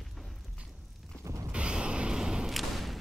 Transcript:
(no speech)